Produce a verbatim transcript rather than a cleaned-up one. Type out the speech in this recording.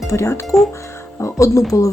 Порядку одну половину.